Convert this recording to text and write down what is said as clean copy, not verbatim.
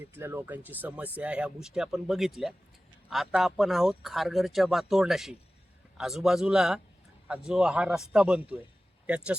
तिथल्या लोकांची समस्या ह्या गोष्टी आपण बघितल्या. आता आपण आहोत खारघरच्या बातोंडाशी. आजूबाजूला जो हा रस्ता बनतोय त्याच्या.